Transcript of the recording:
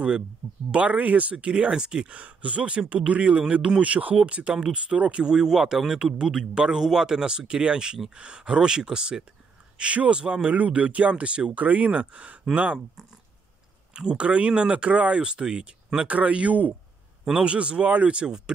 Бариги сокирянські зовсім подуріли. Вони думають, що хлопці там будуть 100 років воювати, а вони тут будуть баригувати на Сокирянщині, гроші косити. Що з вами, люди, отямтеся, Україна на краю стоїть. На краю. Вона вже звалюється в.